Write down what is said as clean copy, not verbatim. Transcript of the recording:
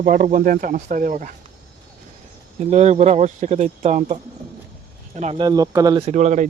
ಬಾರ್ಡ್ರಿಗೆ ಬಂದೆ ಅಂತ ಅನಿಸ್ತಾ ಇದೆ ಇವಾಗ. ಎಲ್ಲರಿಗೂ ಬರೋ ಅವಶ್ಯಕತೆ ಇತ್ತಾ ಅಂತ. ಏನೋ ಅಲ್ಲೇ ಲೋಕಲಲ್ಲಿ ಸಿಟಿ ಒಳಗಡೆ.